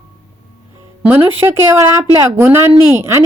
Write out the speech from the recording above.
मनुष्य केवळ आपल्या गुणांनी आणि